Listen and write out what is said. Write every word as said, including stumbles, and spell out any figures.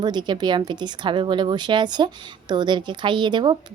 ওদিকে প্রিয়াম প্রীতিশ খাবে বলে বসে আছে, তো ওদেরকে খাইয়ে দেবো।